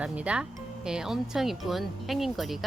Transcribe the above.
바랍니다. 예, 엄청 이쁜 행잉거리가.